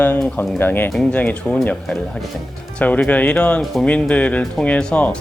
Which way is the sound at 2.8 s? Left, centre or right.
Centre.